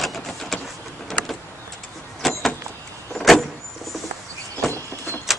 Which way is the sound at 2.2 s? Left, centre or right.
Centre.